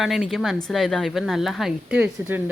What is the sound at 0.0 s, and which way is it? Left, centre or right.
Speech, centre.